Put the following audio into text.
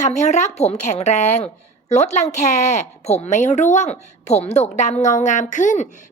ทำให้รากผมแข็งแรง ลดรังแค ผมไม่ร่วง ผมดกดำเงางามขึ้น